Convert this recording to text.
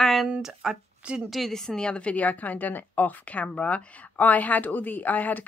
And I didn't do this in the other video, I kind of done it off camera. I had a